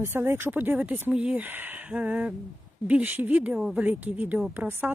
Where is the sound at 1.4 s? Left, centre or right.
Right.